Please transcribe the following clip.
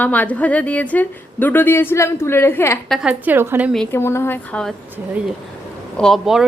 মাছ ভাজা দিয়েছে, দুটো দিয়েছিল, আমি তুলে রেখে একটা খাচ্ছি, আর ওখানে মেয়েকে মনে হয় খাওয়াচ্ছে। ওই যে ও বড়।